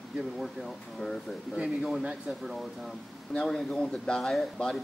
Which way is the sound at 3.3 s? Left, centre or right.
Centre.